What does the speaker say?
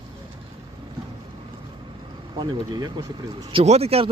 Пане водій, як ваше прізвище? Чого ти кажеш?